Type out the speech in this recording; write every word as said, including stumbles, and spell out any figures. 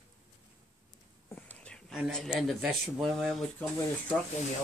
And then the vegetable man would come with his truck and you know.